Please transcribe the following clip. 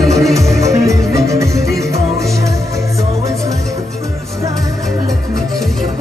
Living in devotion, it's always like the first time. Let me take you.